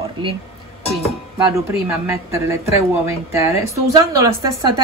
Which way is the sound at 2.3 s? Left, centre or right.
Centre.